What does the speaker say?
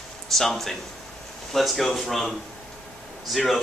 Something. Let's go from 0.